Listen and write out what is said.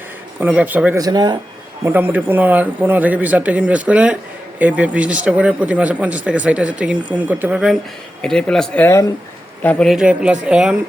কোনো ব্যবসা পাইতেছে না। মোটামুটি 15 থেকে 20 হাজার টাকা ইনভেস্ট করে এই বিজনেসটা করে প্রতি মাসে 50 থেকে 60 হাজার টাকা ইনকাম করতে পারবেন। এটা প্লাস এম, তারপরে এটা প্লাস এম।